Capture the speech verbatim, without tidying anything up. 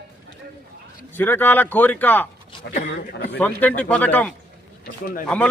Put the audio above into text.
చిరకాల కోరిక సొంతింటి పథకం అమలు.